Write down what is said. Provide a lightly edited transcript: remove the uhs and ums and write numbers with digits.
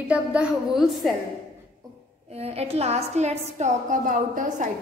Up the whole cell. At last, let's talk about a.